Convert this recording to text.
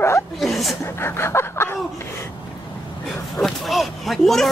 What?